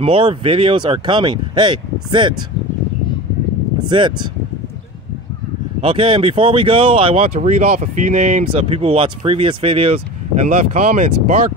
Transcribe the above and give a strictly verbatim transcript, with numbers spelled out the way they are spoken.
More videos are coming. Hey, sit. Sit. Okay, and before we go, I want to read off a few names of people who watched previous videos and left comments. Bark.